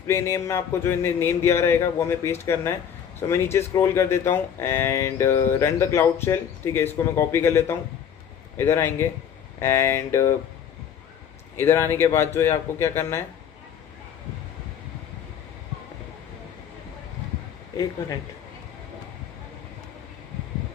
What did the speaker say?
Display name में आपको जो नेम दिया रहेगा वो हमें पेस्ट करना है। सो मैं नीचे स्क्रॉल कर देता हूँ and run the cloud shell, ठीक है। इसको मैं कॉपी कर लेता हूँ, इधर आएंगे एंड इधर आने के बाद जो है आपको क्या करना है, एक मिनट।